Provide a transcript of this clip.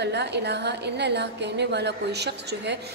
ला इलाहा इल्लल्लाह कहने वाला कोई शख्स जो है।